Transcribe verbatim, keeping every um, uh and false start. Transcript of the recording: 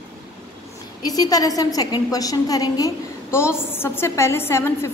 इसी तरह से हम सेकंड क्वेश्चन करेंगे। तो सबसे पहले सेवन।